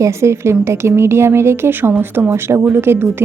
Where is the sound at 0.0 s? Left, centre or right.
Right.